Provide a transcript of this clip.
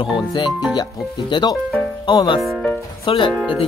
の方ですね、フィギュア取っていきたいと思います。それではやってい